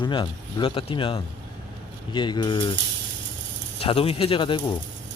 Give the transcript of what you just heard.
눌렀다 뛰면 이게 그 자동이 해제가 되고.